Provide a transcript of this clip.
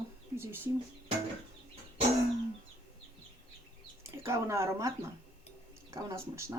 Зі всім. Яка вона ароматна, яка вона смачна.